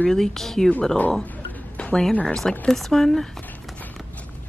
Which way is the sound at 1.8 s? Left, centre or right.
Left.